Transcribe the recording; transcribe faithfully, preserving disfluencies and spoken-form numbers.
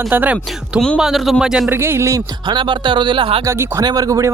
ಅಂತಂದರೆ ತುಂಬ ಅಂದರೆ ತುಂಬ ಜನರಿಗೆ ಇಲ್ಲಿ ಹಣ ಬರ್ತಾ ಇರೋದಿಲ್ಲ. ಹಾಗಾಗಿ ಕೊನೆವರೆಗೂ ವಿಡಿಯೋ.